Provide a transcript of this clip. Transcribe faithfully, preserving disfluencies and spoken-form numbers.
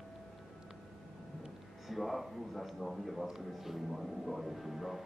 سی و هفت روز از نامه قاسم سلیمانی به آیت الله.